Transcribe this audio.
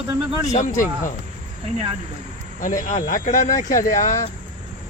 તમે ગણી શકો. સમથિંગ, હા. એની આજુબાજુ. અને આ લાકડા નાખ્યા છે આ.